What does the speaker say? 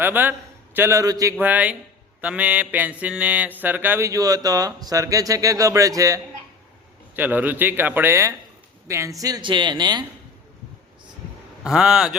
બરાબર. ચલો રુચિકભાઈ, તમે પેન્સિલને સરકાવી જુઓ તો સરકે છે કે ગબડે છે? ચલો રુચિક, આપણે પેન્સિલ છે એને, હા, જો.